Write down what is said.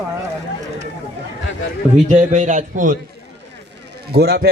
Vijaybhai Rajput Gora.